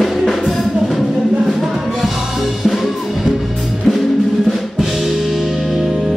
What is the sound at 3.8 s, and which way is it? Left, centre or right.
Music, centre.